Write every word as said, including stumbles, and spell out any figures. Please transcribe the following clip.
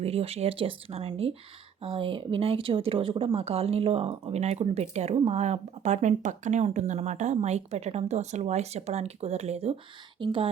Video share చేస్తున్నానండి. వినాయక చవితి రోజు కూడా మా కాలనీలో వినాయకుడిని పెట్టారు. మా అపార్ట్మెంట్ పక్కనే ఉంటుందన్నమాట. మైక్ పెట్టడంతో అసలు వాయిస్ చెప్పడానికి కుదరలేదు. ఇంకా.